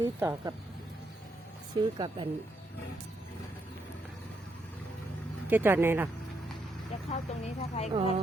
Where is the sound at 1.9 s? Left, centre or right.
Right.